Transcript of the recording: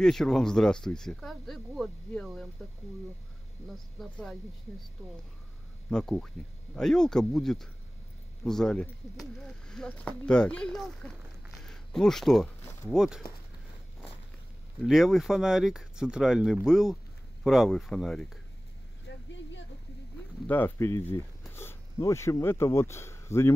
Вечер вам, здравствуйте. Каждый год делаем такую на праздничный стол. На кухне. А елка будет в зале. Так. Ну что, вот левый фонарик, центральный был, правый фонарик. Я где еду, впереди? Да, впереди. Ну, в общем, это вот занимается.